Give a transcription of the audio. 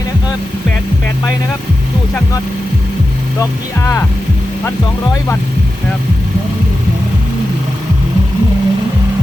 นะเออ8ใบนะครับตู้ช่างน็อต ดอก PR 1,200 วัตต์นะครับ